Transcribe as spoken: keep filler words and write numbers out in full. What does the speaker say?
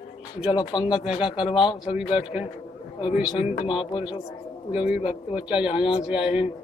चलो पंगत है का करवाओ सभी बैठ के। अभी संत महापुरुष जो भी भक्त बच्चा यहाँ यहाँ से आए हैं।